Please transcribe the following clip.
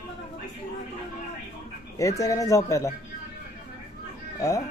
यायचं का नाही झोपायला? आ?